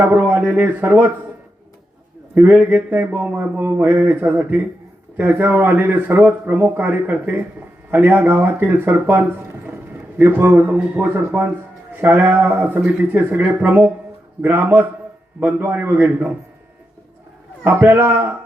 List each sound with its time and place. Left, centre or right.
0.0 s a sound: right
0.4 s speech: centre
2.3 s speech: right
17.7 s speech: right